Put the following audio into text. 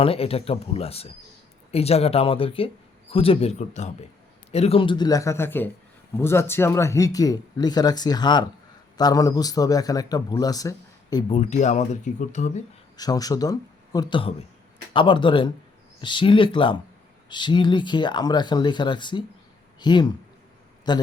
মানে এটা একটা ভুল আছে। এই জায়গাটা আমাদেরকে খুঁজে বের করতে হবে। এরকম যদি লেখা থাকে, বোঝাচ্ছি আমরা হিকে লিখে রাখছি হার, তার মানে বুঝতে হবে এখানে একটা ভুল আছে। এই ভুলটি আমাদের কি করতে হবে? সংশোধন করতে হবে। আবার ধরেন শি লিখলাম, শি লিখে আমরা এখানে লেখা রাখছি হিম। তাহলে।